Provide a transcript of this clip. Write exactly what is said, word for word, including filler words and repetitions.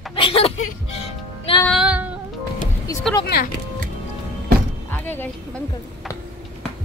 ना, इसको रोकना। आगे गए, बंद कर।